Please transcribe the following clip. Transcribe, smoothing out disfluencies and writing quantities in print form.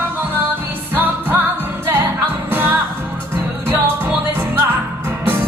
얼마나 비싼 판인데 아무나 아무로 들여보내지 마.